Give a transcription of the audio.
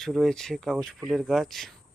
রয়েছে কাগজ ফুলের গাছ।